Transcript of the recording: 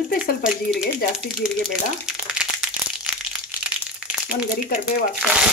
ಸ್ವಲ್ಪ ಸ್ವಲ್ಪ ಜೀರಿಗೆ, ಜಾಸ್ತಿ ಜೀರಿಗೆ ಬೇಡ. ಒಂದು ಗರಿ ಕರಿಬೇವು ಹಾಕ್ತಾ.